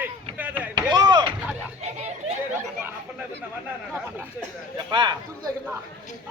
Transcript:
ஓ. எப்பா.